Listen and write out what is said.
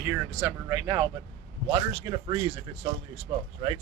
Here in December right now, but water's going to freeze if it's totally exposed, right?